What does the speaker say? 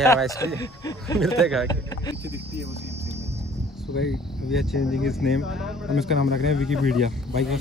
Ice cream मिलते हैं खा के। पीछे दिखती है वो same same. So guys, we are changing his name. हम इसका नाम रख रहे हैं विकीपीडिया। बाइक।